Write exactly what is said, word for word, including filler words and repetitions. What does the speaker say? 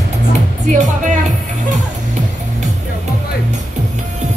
自由發揮啊！自由發揮。